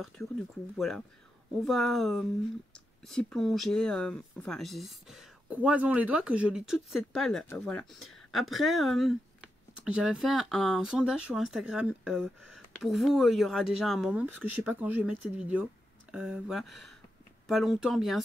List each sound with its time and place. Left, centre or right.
0.2 s speech: centre